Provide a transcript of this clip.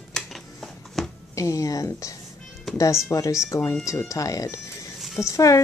And that's what is going to tie it. But first,